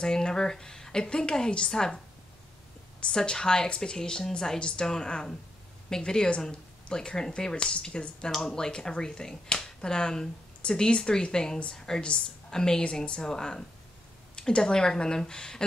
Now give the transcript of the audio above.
I think I just have such high expectations that I just don't make videos on like current favorites, just because then I'll like everything. But so these three things are just amazing, so I definitely recommend them. And